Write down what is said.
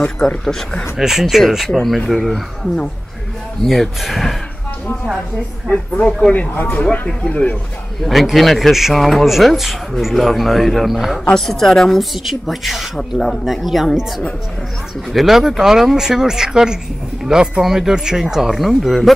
Նոր կարտոշկա։ Էս ինչ է էս պամիդորը։ No։ Нет։ Այս բրոկոլին հատով է, թե կիլոյով։ Էն կինը քեզ չհամոզեց, որ լավն է իրանը։ Ասեց Արամուսի չի, բայց շատ լավն է, իրանից։ Դե լավ է, Արամուսի որ չկար, լավ պամիդոր չէինք առնում, դու էլ։